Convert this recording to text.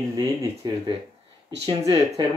Millilitrdir. İkinci, termal.